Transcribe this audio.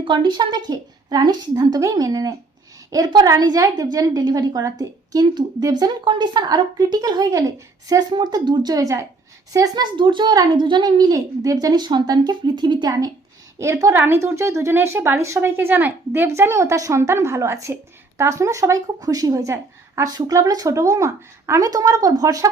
Condition দেখে রানীর সিদ্ধান্তকেই মেনে নেয়। এরপর রানী যায় দেবযানীর ডেলিভারি করাতে, কিন্তু দেবযানীর কন্ডিশন আরও ক্রিটিক্যাল হয়ে গেলে শেষ মুহূর্তে দুর্জয় যায়। শেষমেশ দুর্জয় ও রানী দুজনে মিলে দেবযানীর সন্তানকে পৃথিবীতে আনে। এরপর রানী দুর্জয় দুজনে এসে বাড়ির সবাইকে জানায় দেবযানী ও তার সন্তান ভালো আছে। তা শুনে সবাই খুব খুশি হয়ে যায়। আর শুক্লা বলে, ছোট বৌমা, আমি তোমার উপর ভরসা।